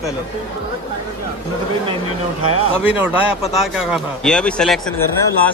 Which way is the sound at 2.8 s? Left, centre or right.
Centre.